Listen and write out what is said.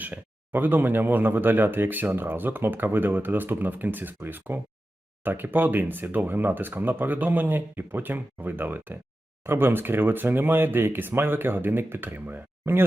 Повідомлення можна видаляти як всі одразу, кнопка "Видалити" доступна в кінці списку, так і поодинці, довгим натиском на повідомлення і потім "Видалити". Проблем з кирилицею немає, деякі смайлики годинник підтримує. Мені